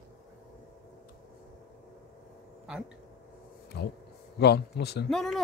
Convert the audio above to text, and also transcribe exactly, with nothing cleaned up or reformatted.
And? No. Go on, listen. No, no, no.